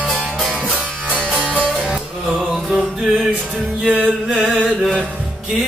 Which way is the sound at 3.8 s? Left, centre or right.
Right.